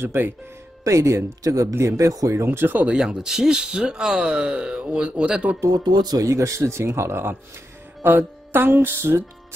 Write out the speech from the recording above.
是被脸这个脸被毁容之后的样子。其实我再多嘴一个事情好了啊，当时。